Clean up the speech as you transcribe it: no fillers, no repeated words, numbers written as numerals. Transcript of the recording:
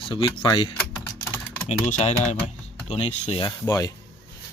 สวิตช์ไฟ ไม่รู้ใช้ได้ไหม ตัวนี้เสียบ่อย